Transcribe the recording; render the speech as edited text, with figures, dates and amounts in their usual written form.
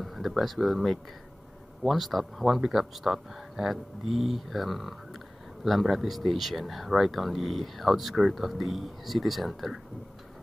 The bus will make one stop, one pickup stop at the Lambrate station, right on the outskirts of the city center.